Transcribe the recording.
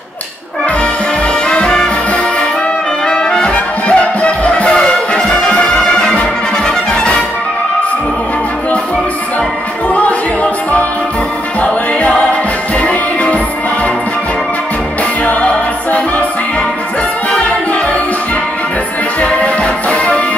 Slunko už sa uložilo k spánku, ale já ještě nejdu spát. Já sa nosím ze svou nejmilejší, dnes večer tam chodím.